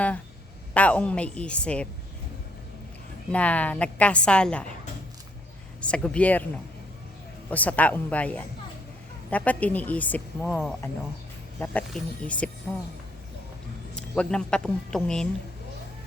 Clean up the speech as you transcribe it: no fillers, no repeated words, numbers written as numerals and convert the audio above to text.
Taong may isip na nagkasala sa gobyerno o sa taong bayan, dapat iniisip mo, ano, dapat iniisip mo. Huwag nang patungtungin.